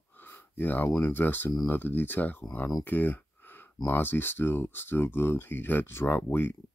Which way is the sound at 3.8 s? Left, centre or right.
Left.